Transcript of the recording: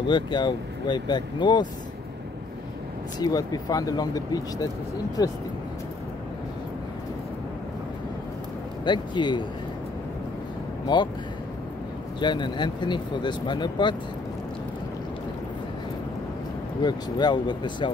Work our way back north, see what we find along the beach that is interesting. Thank you, Mark, Joan and Anthony, for this monopod. It works well with the cell